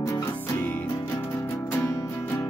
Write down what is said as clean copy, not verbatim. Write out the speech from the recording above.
C.